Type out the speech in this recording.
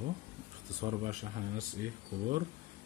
اهو اختصار بقى عشان إحنا ناس إيه كبار.